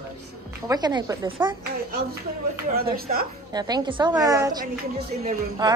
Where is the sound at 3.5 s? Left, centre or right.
Centre.